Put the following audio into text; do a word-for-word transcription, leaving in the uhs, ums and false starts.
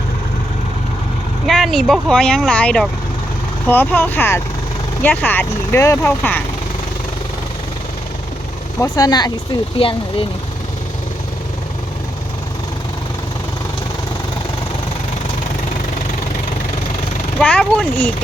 งานนี้บ่ขอหยังหลายดอก ขอเผาขาด อย่าขาดอีกเด้อเผาขาง บ่ชนะสิซื้อเปลี่ยนให้เด้นี่ ว้าวุ่นอีก